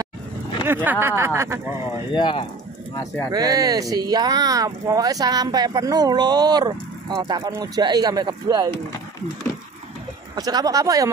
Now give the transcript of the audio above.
Ya, oh iya, masih ada. Wes, siap. Pokoknya sampai penuh, Lur. Oh, takon ngujaki sampai kebak iki. Aja kapok-kapok ya.